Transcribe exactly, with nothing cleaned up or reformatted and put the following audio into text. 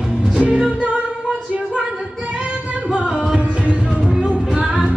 She don't know what you wanna tell them all. She's a real hot.